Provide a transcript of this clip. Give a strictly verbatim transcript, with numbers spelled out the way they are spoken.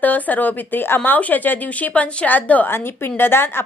सर्व पितृ अमावस्याच्या दिवशी पण श्राद्ध आणि पिंडदान.